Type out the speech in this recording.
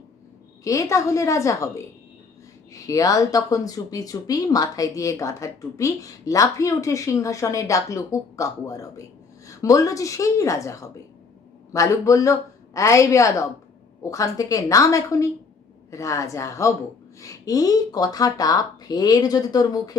কে তাহলে রাজা হবে? শিয়াল তখন চুপি চুপি মাথায় দিয়ে গাধার টুপি লাফিয়ে উঠে সিংহাসনে ডাকলো হুক্কা হুয়া রবে। বলল যে সেই রাজা হবে। ভালুক বলল, এই বেয়াদব, ওখান থেকে নাম এখনই, রাজা হব। এই কথাটা ফের যদি তোর মুখে